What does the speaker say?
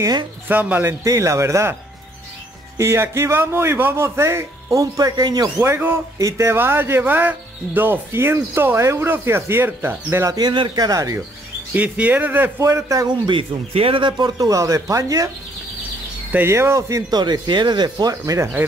¿Eh? San Valentín, la verdad. Y aquí vamos y vamos a hacer un pequeño juego y te va a llevar 200 euros si aciertas de la tienda El Canario. Y si eres de fuera, te hago un bizum. Si eres de Portugal o de España, te lleva 200 euros. Y si eres de fuera, mira, ahí.